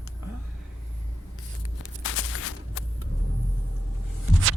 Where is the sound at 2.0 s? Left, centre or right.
Left.